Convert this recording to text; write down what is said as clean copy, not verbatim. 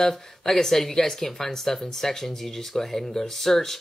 Like I said, if you guys can't find stuff in sections, you just go ahead and go to search.